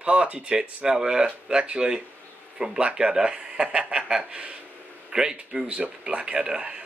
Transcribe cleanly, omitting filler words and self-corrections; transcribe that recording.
Party tits. Now, actually from Blackadder. Great booze up, Blackadder.